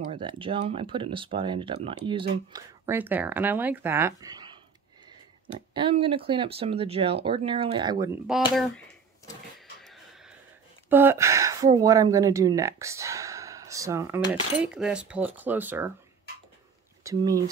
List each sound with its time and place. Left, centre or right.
0.1 s speech: centre
5.8 s speech: centre
9.8 s a sound: centre
10.9 s speech: centre
17.0 s speech: centre